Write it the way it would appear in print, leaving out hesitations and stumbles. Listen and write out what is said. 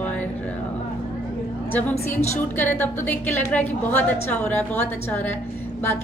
और जब हम सीन शूट करें तब तो देख के लग रहा है कि बहुत अच्छा हो रहा है, बहुत अच्छा हो रहा है। बाकी।